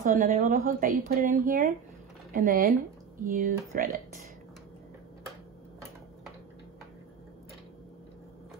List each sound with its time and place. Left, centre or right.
0.0 s speech: right